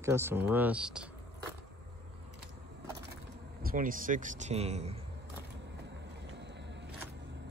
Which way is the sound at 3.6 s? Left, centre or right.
Right.